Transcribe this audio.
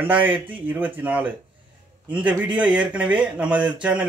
2024. இந்த வீடியோ ஏற்கனவே நமது சேனல்.